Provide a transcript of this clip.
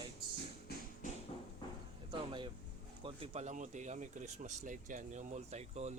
Lights. Ito, may konti palamuti kami, Christmas light yan, yung multicolor.